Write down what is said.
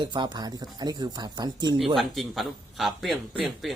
ฟ้าผ่าที่เขาอันนี้คือฝันจริงด้วย นี่ฝันจริงฝันว่าผ่าเปรี้ยงเปรี้ยงเปรี้ยง